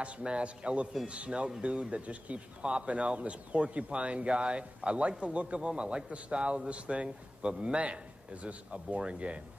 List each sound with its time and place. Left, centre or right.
0.0 s a man's voice: right